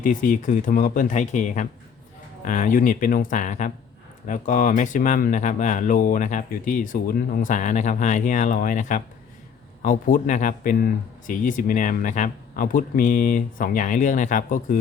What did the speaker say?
TC คือ Thermocouple Type K ครับ Unit เป็นองศาครับ แล้วก็ maximum นะครับlow นะครับอยู่ที่ 0 องศานะครับ high ที่ 500 นะครับ output นะครับเป็น420มิลลิแอมนะครับ output มี 2 อย่างให้เลือกนะครับ ก็คือ